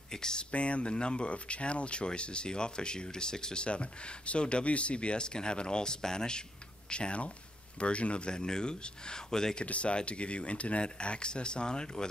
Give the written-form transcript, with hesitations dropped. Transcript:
Expand the number of channel choices he offers you to 6 or 7. So WCBS can have an all-Spanish channel version of their news, or they could decide to give you internet access on it, or